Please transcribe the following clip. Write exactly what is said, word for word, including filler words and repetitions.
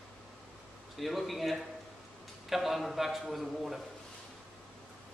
So you're looking at a couple of hundred bucks worth of water.